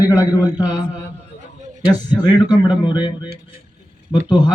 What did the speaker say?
ಗಳಾಗಿರುವಂತಹ S Renuka madam ಅವರೇ ಮತ್ತು.